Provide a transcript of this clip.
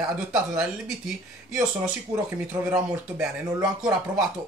Adottato dall'LBT, io sono sicuro che mi troverò molto bene. Non l'ho ancora provato.